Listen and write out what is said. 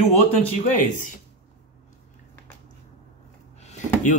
E o outro antigo é esse. E o